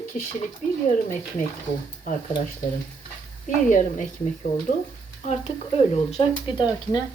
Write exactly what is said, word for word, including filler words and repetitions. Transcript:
Kişilik bir yarım ekmek bu arkadaşlarım. Bir yarım ekmek oldu. Artık öyle olacak. Bir dahakine.